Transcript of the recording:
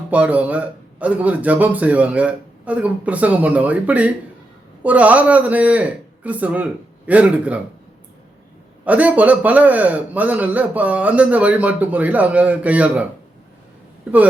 பாடுவாங்க, அதுக்கப்புறம் ஜெபம் செய்வாங்க, அதுக்கப்புறம் பிரசங்கம் பண்ணுவாங்க. இப்படி ஒரு ஆராதனையே கிறிஸ்தவர்கள் ஏறெடுக்கிறாங்க. அதே போல் பல மதங்களில் அந்தந்த வழிபாட்டு முறையில் அவங்க கையாளுறாங்க. இப்போ.